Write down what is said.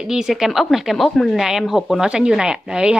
Đi xe kem ốc này, kem ốc nhà em hộp của nó sẽ như này ạ. Đấy.